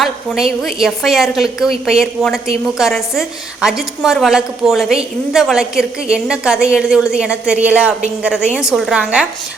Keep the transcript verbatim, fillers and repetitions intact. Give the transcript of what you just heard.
புனைவு எஃப்ஐஆர்களுக்கு பெயர் போன திமுக அரசு அஜித்குமார் வழக்கு போலவே இந்த வழக்கிற்கு என்ன கதை எழுதியுள்ளது என தெரியல அப்படிங்கிறதையும் சொல்கிறாங்க.